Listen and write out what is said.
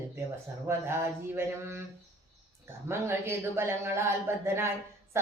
സർവദാ ജീവനും. കർമ്മങ്ങൾ ചെയ്തു ഫലങ്ങളാൽ ബദ്ധനായി.